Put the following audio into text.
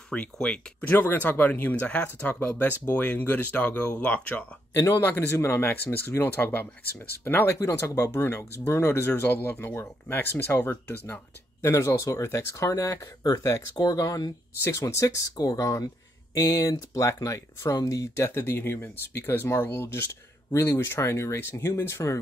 Pre-Quake. But you know what we're going to talk about Inhumans, I have to talk about best boy and goodest doggo, Lockjaw. And no, I'm not going to zoom in on Maximus because we don't talk about Maximus. But not like we don't talk about Bruno, because Bruno deserves all the love in the world. Maximus, however, does not. Then there's also EarthX Karnak, EarthX Gorgon, 616 Gorgon, and Black Knight from the Death of the Inhumans, because Marvel just really was trying to erase Inhumans from